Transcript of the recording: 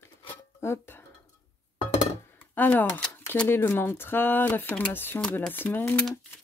Hop. Alors, quel est le mantra, l'affirmation de la semaine?